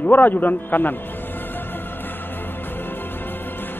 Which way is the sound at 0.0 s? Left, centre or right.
Left.